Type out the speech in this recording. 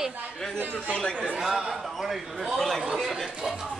You guys need to toe like this. Toe like this, okay?